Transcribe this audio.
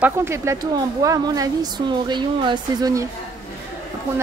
Par contre, les plateaux en bois, à mon avis, sont au rayon saisonnier. Après, on